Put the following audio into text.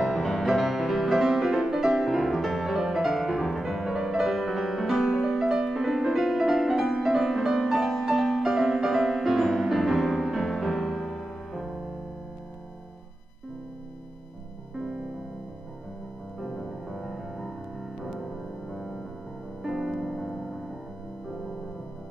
(no speech)